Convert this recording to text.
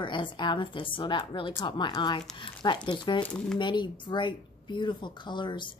As amethyst, so that really caught my eye. But there's very many bright, beautiful colors.